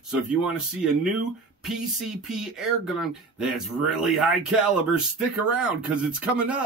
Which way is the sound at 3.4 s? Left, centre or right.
Centre.